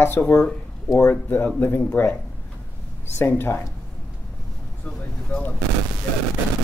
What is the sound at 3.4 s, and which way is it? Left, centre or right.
Speech, left.